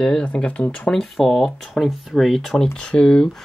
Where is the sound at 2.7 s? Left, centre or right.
Centre.